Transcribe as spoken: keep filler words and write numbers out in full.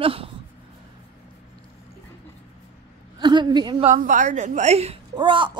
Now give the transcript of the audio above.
No. I'm being bombarded by raw.